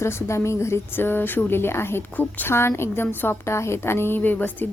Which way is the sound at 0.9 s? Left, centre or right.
Left.